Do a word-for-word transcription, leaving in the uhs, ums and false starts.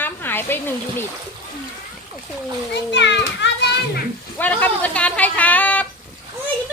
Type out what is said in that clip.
ำหายไปหนึ่ง unit โอ้โห ว่าแล้วครับจัดการให้ครับ